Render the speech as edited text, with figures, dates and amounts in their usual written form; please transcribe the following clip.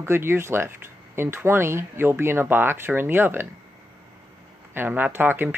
Good years left. In 20, you'll be in a box or in the oven. And I'm not talking